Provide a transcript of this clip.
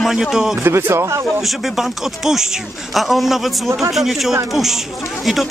Normalnie to... Gdyby co? Żeby bank odpuścił, a on nawet złotówki nie chciał odpuścić. I do